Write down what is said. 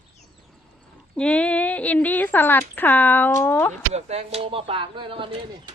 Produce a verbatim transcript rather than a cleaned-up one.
นี่อินดี้สลัดเขา มีเปลือกแตงโมมาฝากด้วยนะวันนี้นี่